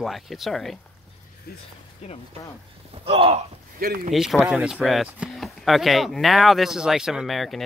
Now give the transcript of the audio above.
Black. It's all right. Get him, he's brown. Oh, get him, He's collecting his breath. Okay, now this is like some American.